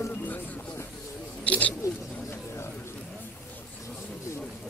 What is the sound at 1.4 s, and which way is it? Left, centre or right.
Speech, left.